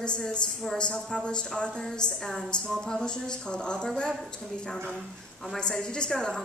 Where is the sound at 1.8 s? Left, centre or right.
Centre.